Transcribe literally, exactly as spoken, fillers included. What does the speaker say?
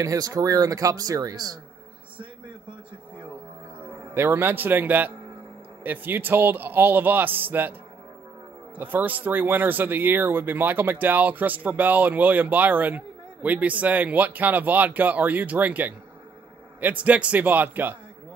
In his career in the Cup Series. They were mentioning that if you told all of us that the first three winners of the year would be Michael McDowell, Christopher Bell, and William Byron, we'd be saying, what kind of vodka are you drinking? It's Dixie Vodka.